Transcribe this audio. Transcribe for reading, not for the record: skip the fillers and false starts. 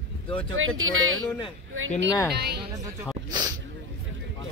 दो चौके छोड़े उन्होंने। किन्ने?